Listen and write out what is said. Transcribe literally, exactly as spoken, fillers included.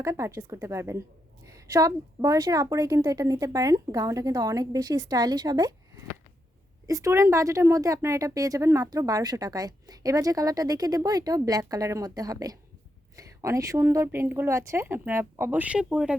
টাকায় পারচেস করতে পারবেন। সব বয়সের আপুরাই কিন্তু এটা নিতে পারেন। গাউনটা কিন্তু অনেক বেশি স্টাইলিশ হবে। স্টুডেন্ট বাজেটের মধ্যে আপনারা এটা পেয়ে যাবেন মাত্র বারোশো টাকায়। এবার যে কালারটা দেখিয়ে দেবো, এটাও ব্ল্যাক কালারের মধ্যে হবে। অনেক সুন্দর প্রিন্টগুলো আছে, আপনারা অবশ্যই পুরোটা।